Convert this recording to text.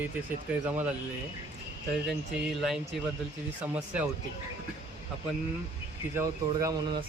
इथे शेतकरी जमा झालेले आहे, तर त्यांची लाईनची बद्दलची जी समस्या होती, आपण तिच्यावर तोडगा म्हणून.